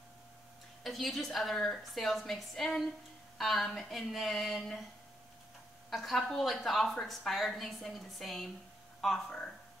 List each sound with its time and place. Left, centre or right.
0.8 s a woman's voice: centre
5.9 s a woman's voice: centre